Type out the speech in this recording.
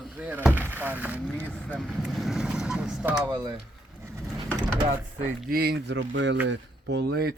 Пасажира зі спальним місцем. Поставили ряд сидінь, зробили полиці.